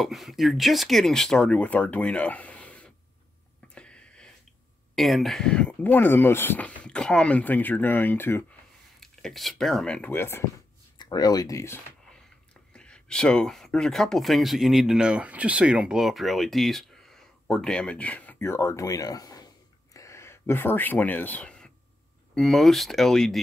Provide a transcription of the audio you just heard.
You're just getting started with Arduino, and one of the most common things you're going to experiment with are LEDs. So there's a couple things that you need to know just so you don't blow up your LEDs or damage your Arduino. The first one is most